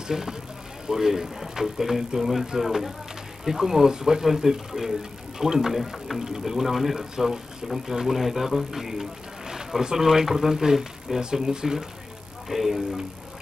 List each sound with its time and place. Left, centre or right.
0.1 s speech: centre
9.5 s a sound: centre
9.9 s speech: centre
12.4 s speech: centre